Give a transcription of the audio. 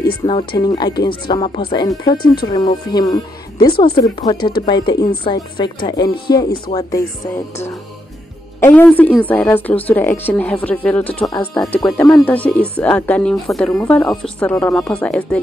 Is now turning against Ramaphosa and plotting to remove him. This was reported by the Inside Factor, and here is what they said. ANC insiders close to the action have revealed to us that Gwede Mantashe is gunning for the removal of Cyril Ramaphosa as the